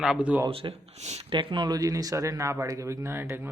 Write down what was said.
આ બધું આવશે. ટેકનોલોજીની સરે ના પાડી કે વિજ્ઞાન અને ટેકનોલોજી.